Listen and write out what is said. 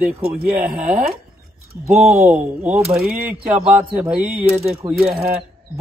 देखो ये है बो, ओ भाई क्या बात है भाई, ये देखो ये है।